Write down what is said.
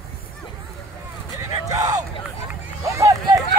Get in there, Joe!